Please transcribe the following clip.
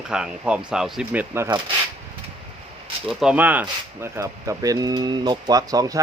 ข้างพร้อมสาว10 เมตรนะครับ ตัวต่อมานะครับก็เป็นนกกวักสองช